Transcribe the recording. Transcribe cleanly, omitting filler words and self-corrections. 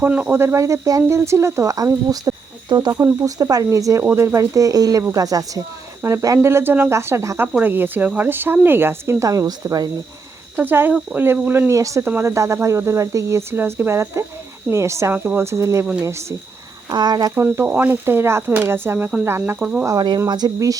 তখন ওদের বাড়িতে প্যান্ডেল ছিল, তো আমি তখন বুঝতে পারিনি যে ওদের বাড়িতে এই লেবু গাছ আছে। মানে প্যান্ডেলের জন্য গাছটা ঢাকা পড়ে গিয়েছিল, ঘরের সামনেই গাছ, কিন্তু আমি বুঝতে পারিনি। তো যাই হোক, ওই লেবুগুলো নিয়ে এসছে তোমাদের দাদা ভাই, ওদের বাড়িতে গিয়েছিল আজকে বেড়াতে, নিয়ে এসছে, আমাকে বলছে যে লেবু নিয়ে এসেছি। আর এখন তো অনেকটাই রাত হয়ে গেছে, আমি এখন রান্না করব। আবার এর মাঝে বৃষ্টি।